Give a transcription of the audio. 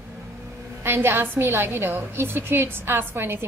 And they asked me, like, if you could ask for anything.